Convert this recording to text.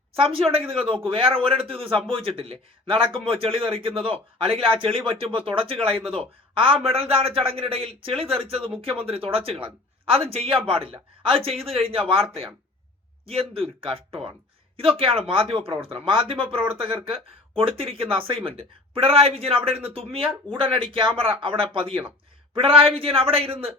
സംശയം ഉണ്ടെങ്കിൽ നിങ്ങൾ നോക്കൂ, വേറെ ഒരിടത്തും ഇത് സംഭവിച്ചിട്ടില്ലേ? നടക്കുമ്പോൾ ചെളി തെറിക്കുന്നതോ അല്ലെങ്കിൽ ആ ചെളി പറ്റുമ്പോൾ തുടച്ചു കളയുന്നതോ. ആ മെഡൽ ദാന ചടങ്ങിനിടയിൽ ചെളി തെറിച്ചത് മുഖ്യമന്ത്രി തുടച്ചു കളഞ്ഞു. അതും ചെയ്യാൻ പാടില്ല. അത് ചെയ്തു കഴിഞ്ഞാൽ വാർത്തയാണ്. എന്തൊരു കഷ്ടമാണ്. ഇതൊക്കെയാണ് മാധ്യമ പ്രവർത്തനം. മാധ്യമ പ്രവർത്തകർക്ക് കൊടുത്തിരിക്കുന്ന അസൈൻമെന്റ്. പിണറായി വിജയൻ അവിടെ ഇരുന്ന് തുമ്മിയാൽ ഉടനടി ക്യാമറ അവിടെ പതിയണം. പിണറായി വിജയൻ അവിടെ ഇരുന്ന്